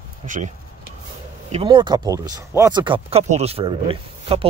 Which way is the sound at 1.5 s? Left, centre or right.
Centre.